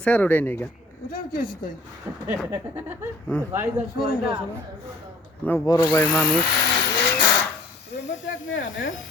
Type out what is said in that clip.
Sir উড়াই নেই গা। ওটা কি হয়েছে তাই? না, বড় ভাই মানুষ।